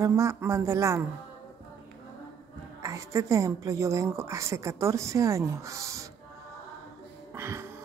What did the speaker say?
Mandalam. A este templo yo vengo hace 14 años.